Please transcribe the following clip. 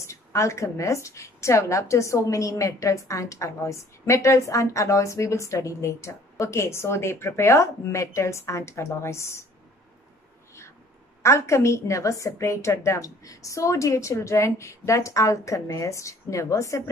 Alchemist developed so many metals and alloys. Metals and alloys we will study later. Okay, so they prepare metals and alloys. Alchemy never separated them. So dear children, that alchemist never separated.